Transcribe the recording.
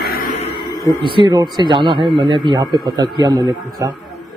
तो इसी रोड से जाना है। मैंने अभी यहाँ पे पता किया, मैंने पूछा।